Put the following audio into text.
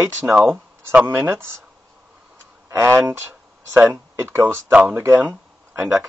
Wait now some minutes and then it goes down again and I